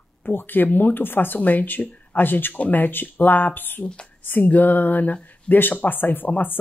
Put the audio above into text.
Porque muito facilmente a gente comete lapso, se engana, deixa passar informação.